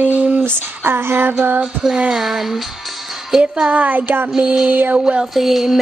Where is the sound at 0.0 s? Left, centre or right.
Right.